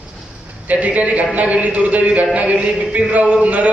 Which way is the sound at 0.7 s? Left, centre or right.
Right.